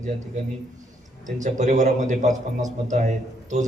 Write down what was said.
ज्या ठिकाणी त्यांच्या परिवारामध्ये 50-50 मतं आहेत तो.